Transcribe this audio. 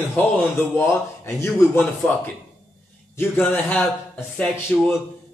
Hole on the wall and you will wanna fuck it. You're gonna have a sexual